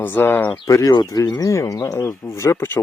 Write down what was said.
За період війни вже почало.